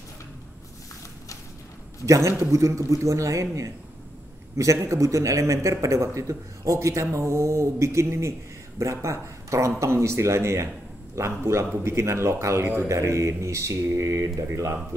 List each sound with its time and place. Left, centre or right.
2.0 s a man's voice: right